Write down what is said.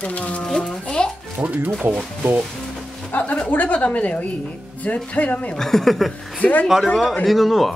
あれ色変わった。あ、ダメ、俺はダメだよ。いい？絶対ダメよ。あれはリノノは？